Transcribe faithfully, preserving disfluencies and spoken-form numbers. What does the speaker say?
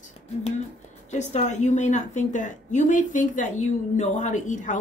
Mm-hmm. Just thought you may not think that, you may think that you know how to eat healthy.